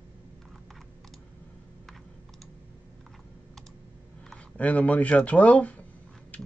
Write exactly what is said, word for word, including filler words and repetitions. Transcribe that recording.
And the money shot twelve.